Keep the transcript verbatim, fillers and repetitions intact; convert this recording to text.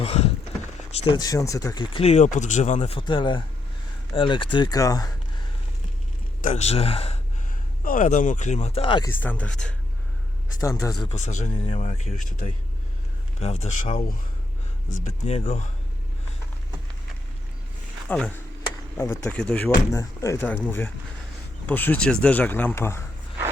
cztery tysiące takie Clio, podgrzewane fotele, elektryka. Także, no wiadomo, klimat, taki standard. Standard wyposażenie, nie ma jakiegoś tutaj, prawda, szału zbytniego. Ale nawet takie dość ładne. No i tak jak mówię, poszycie, zderzak, lampa.